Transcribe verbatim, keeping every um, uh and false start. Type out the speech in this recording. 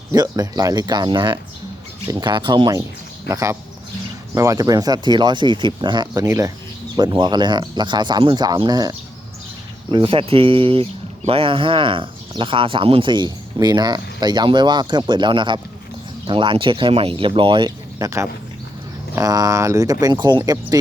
เยอะเลยหลายรายการนะฮะ สินค้าเข้าใหม่นะครับ ไม่ว่าจะเป็น แซด ที หนึ่งร้อยสี่สิบ นะฮะ ตัวนี้เลย เปิดหัวกันเลยฮะ ราคา สามหมื่นสามพันนะฮะ หรือ แซด ที หนึ่งร้อยห้าสิบห้า ราคา สามหมื่นสี่พัน มีนะฮะ แต่ย้ำไว้ว่าเครื่องเปิดแล้วนะครับ ทางร้านเช็คให้ใหม่เรียบร้อยนะครับ อ่าหรือจะเป็นโครง เอฟ ตี